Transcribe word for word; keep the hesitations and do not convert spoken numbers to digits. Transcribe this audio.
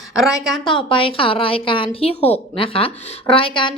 รายการต่อไปค่ะรายการที่หกนะคะ รายการ